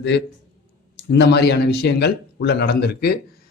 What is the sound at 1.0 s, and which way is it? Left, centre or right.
Speech, left.